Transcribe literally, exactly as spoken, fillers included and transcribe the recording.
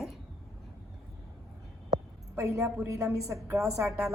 पहिल्या पुरीला मी सगळा साठा.